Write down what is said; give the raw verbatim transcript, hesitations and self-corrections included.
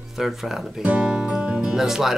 Third fret on the B. And then slide.